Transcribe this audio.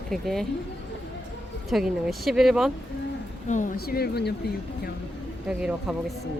그게 저기 있는 거 11번? 어, 11번 옆에 6경. 여기로 가보겠습니다.